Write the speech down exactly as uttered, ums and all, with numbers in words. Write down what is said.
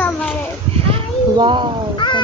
Wow.